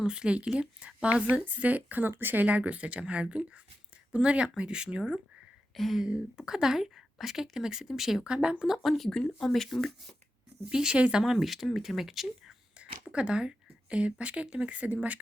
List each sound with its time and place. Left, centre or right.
0.0 s a woman's voice: centre
5.7 s speech: centre
6.1 s speech: centre
8.2 s speech: centre
8.6 s speech: centre
10.7 s speech: centre
11.2 s speech: centre
12.7 s a sound: right
13.9 s speech: right